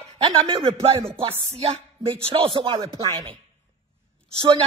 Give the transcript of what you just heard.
Ɛna me reply no kwasia, me kyerɛ wo sɛ wa reply me. So.